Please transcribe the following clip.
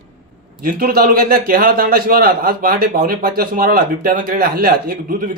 जिंतूर तालुक्यातल्या केहाळ तांडा शिवारात आज पहाटे 4:45च्या सुमाराला बिबट्यानं केलेल्या हल्ल्यात एक दूध